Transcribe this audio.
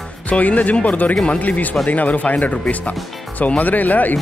So இந்த gym பொறுத்த வரைக்கும் மந்த்லி ஃபீஸ் பார்த்தீங்கன்னா வெறும் 500 ருபீஸ் தான். ஸோ மதுரையில்.